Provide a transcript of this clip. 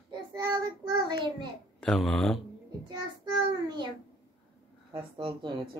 De sağlıklı olayım hep. Tamam. Hiç hasta olmayayım. Hasta olduğun için.